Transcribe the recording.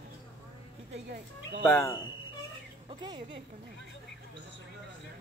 Bam. Okay, continue.